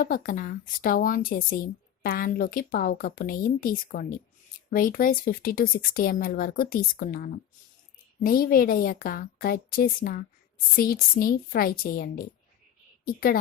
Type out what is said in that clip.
పక్కన stove on చేసి ప్యాన్లోకి పావు కప్పు నెయ్యిని తీసుకోండి. Weight wise 50 to 60 ml వరకు తీసుకున్నాను. నెయ్యి వేడయ్యాక కట్ చేసిన సీడ్స్ని ఫ్రై చేయండి. ఇక్కడ.